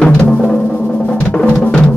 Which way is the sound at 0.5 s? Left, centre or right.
Left.